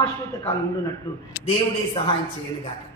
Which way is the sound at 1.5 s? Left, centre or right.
Left.